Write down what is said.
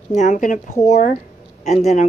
Now I'm going to pour, and then I'm